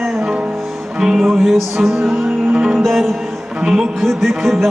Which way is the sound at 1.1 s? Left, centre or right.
Centre.